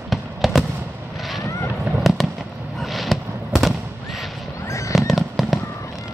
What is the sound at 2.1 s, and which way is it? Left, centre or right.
Fireworks, centre.